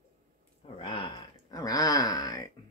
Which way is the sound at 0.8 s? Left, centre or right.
Centre.